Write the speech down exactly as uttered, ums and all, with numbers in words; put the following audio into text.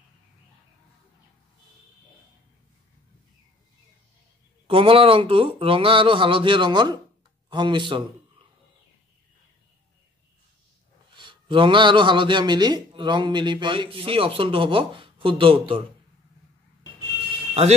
কমলা ৰংটো ৰঙা আৰু হালধীয়া ৰঙৰ সংমিশ্ৰণ। ৰঙা আৰু হালধীয়া মিলি ৰং মিলি পাই চি অপশ্যনটো হ'ব শুদ্ধ উত্তৰ। আজি।